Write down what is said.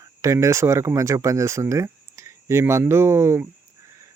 10 days వరకు మంచిగా పనిచేస్తుంది ఈ మందు.